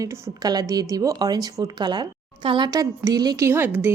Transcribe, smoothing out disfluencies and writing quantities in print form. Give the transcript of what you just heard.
একটু food colour দিয়ে দিব, orange food colour. কালারটা দিলে কি হয়,